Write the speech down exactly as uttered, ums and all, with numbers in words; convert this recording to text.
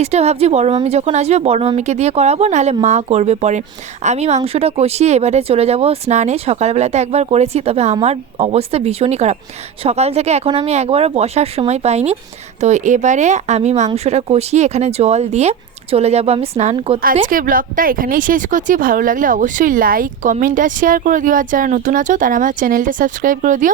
এটা ভাবছি বড় মামি যখন আসবে বড় মামিকে দিয়ে করাবো, নাহলে মা করবে পরে। আমি মাংসটা কষিয়ে এবারে চলে যাব স্নানে। সকালবেলাতে একবার করেছি, তবে আমার অবস্থা ভীষণই খারাপ। সকাল থেকে এখন আমি একবারও বসার সময় পাইনি। তো এবারে আমি মাংসটা কষিয়ে এখানে জল দিয়ে চলে যাব আমি স্নান করতে। আজকের ব্লগটা এখানেই শেষ করছি। ভালো লাগলে অবশ্যই লাইক, কমেন্ট আর শেয়ার করে দিও। আর যারা নতুন আছো তারা আমার চ্যানেলটা সাবস্ক্রাইব করে দিও।